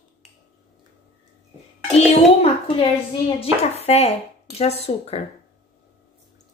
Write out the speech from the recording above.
E uma colherzinha de café de açúcar.